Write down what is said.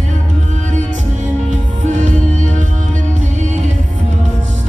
Lært mig de trin, jeg følger, men ikke forstår.